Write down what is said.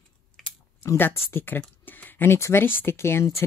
That sticker. And it's very sticky and it's